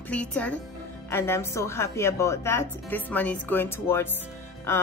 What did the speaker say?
Completed, and I'm so happy about that. This money is going towards